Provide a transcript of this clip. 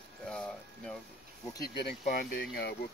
You know, we'll keep getting funding. We'll